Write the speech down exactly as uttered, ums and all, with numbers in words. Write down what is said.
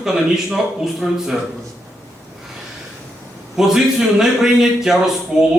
Канонічного устрою церкви. Позицію неприйняття розколу.